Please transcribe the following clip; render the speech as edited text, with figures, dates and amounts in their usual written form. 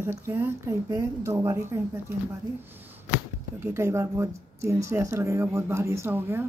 सकते हैं, कहीं पे 2 बारी, कहीं पे 3 बारी, क्योंकि कई बार बहुत जीन्स से ऐसा लगेगा बहुत भारी सा हो गया।